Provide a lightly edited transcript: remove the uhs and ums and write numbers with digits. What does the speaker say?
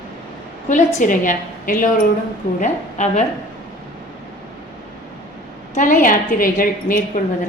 குலச்சிறையார் எல்லோரோடும் கூட அவர் தல யாத்திரைகள் மேற்கொள்வதற்கு.